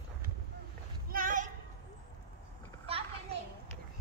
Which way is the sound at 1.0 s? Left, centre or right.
Right.